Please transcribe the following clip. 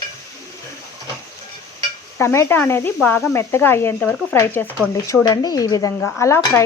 టమాటా అనేది బాగా మెత్తగా అయ్యేంత వరకు ఫ్రై చేసుకోండి. చూడండి ఈ విధంగా అలా ఫ్రై.